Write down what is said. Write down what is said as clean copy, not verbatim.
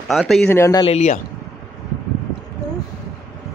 आते ही इसने अंडा ले लिया।